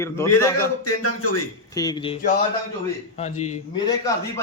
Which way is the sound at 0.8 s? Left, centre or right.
Left.